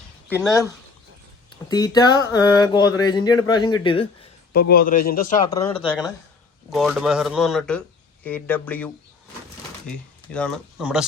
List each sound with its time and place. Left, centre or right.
0.3 s speech: centre
1.7 s speech: centre
4.7 s a man's voice: left
5.5 s speech: centre
6.7 s speech: centre